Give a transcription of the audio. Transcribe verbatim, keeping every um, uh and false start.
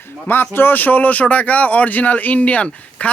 মাত্র ষোলোশো টাকা, অরিজিনাল ইন্ডিয়ান।